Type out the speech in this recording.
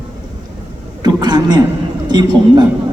ทุกครั้งเนี่ยที่ผมแบบ